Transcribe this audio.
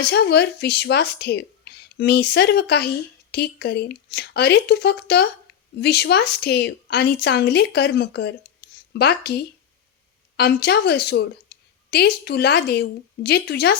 माझ्यावर विश्वास ठेव, मी सर्व काही ठीक करेन. अरे, तू फक्त विश्वास ठेव आणि चांगले कर्म कर, बाकी आमच्यावर सोड. तेच तुला देऊ जे तुझ्या.